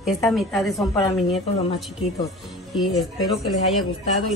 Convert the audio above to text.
Estas mitades son para mis nietos los más chiquitos y espero que les haya gustado.